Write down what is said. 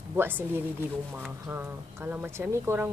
Buat sendiri di rumah. Ha, kalau macam ni korang.